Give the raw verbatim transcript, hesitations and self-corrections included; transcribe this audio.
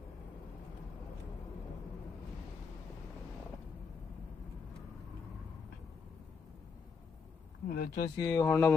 ఇది వచ్చేసి హోండా.